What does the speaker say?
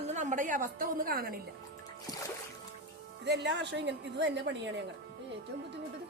നമ്മുടെ ഈ അവസ്ഥ ഒന്നും കാണണില്ല. ഇതെല്ലാ വർഷവും ഇങ്ങനെ ഇത് തന്നെ പണിയാണ് ഞങ്ങൾ. ഏറ്റവും ബുദ്ധിമുട്ട്.